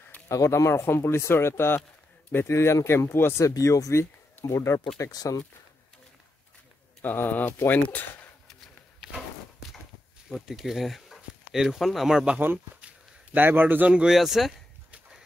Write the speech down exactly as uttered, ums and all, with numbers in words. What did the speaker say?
আগত আমাৰ অসম পুলিচৰ এটা বেটেলিয়ান কেম্পো আছে, B O P, border protection point. গতিকে এই দুখন আমাৰ বাহন, ড্ৰাইভাৰ দুজন গৈ আছে।